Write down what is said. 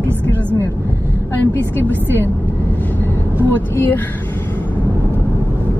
Олимпийский размер, олимпийский бассейн. Вот, и